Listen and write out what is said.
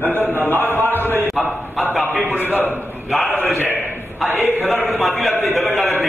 नंतर नॉर्थ महाराष्ट्र हा तापी पूर्वीचा गाळा प्रदेश आहे. हा 1000 फूट माती लागते, दगड लागत नाही.